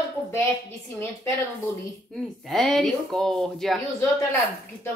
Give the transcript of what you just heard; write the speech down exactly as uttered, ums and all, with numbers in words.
Coberto de cimento, para não bolir. Misericórdia. E os outros lá que estão.